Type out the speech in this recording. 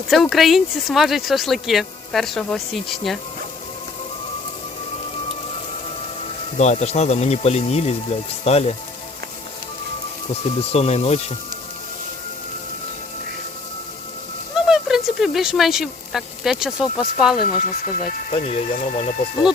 Це українці смажать шашлики 1 січня. Да, это ж надо, мы не поленились, блядь, встали. После бессонной ночи. Ми, в принципі, більш-менш так 5 часов поспали, можна сказати. Да не, я нормально поспал. Ну,